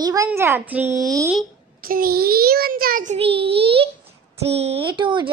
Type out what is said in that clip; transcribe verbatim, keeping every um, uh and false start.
One za three. Three one za three. Three two.